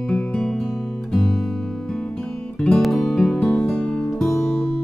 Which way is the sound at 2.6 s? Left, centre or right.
Centre.